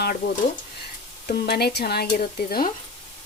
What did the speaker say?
ಮಾಡ್ಬೋದು. ತುಂಬಾ ಚೆನ್ನಾಗಿರುತ್ತಿದು.